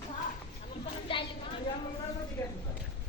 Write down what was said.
আমার কোনো ডায়লগ।